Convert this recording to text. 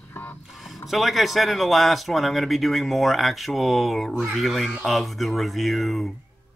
So like I said in the last one, I'm going to be doing more actual revealing of the review.